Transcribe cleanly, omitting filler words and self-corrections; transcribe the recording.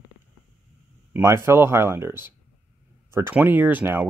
My fellow Highlanders, for 20 years now,